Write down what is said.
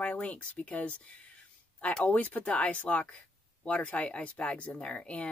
My links, because I always put the IceLock watertight ice bags in there.